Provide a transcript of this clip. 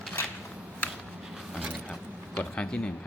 อันนี้ครับ กดครั้งที่ 1